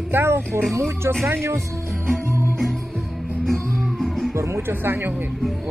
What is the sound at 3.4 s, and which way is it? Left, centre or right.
Music, centre.